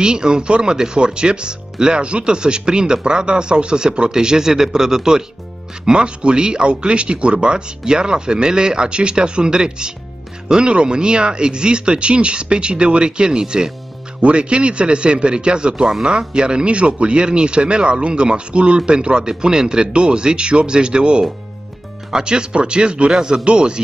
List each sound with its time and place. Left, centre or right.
0.0 s speech: right
5.9 s speech: right
14.2 s speech: right